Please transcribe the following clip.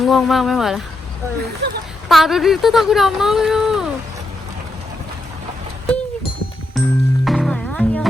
ง่วงมากไม่ไหวแล้ว ตาดูดิตากูดำมากเลยอ่ะ สวยมากเยอะ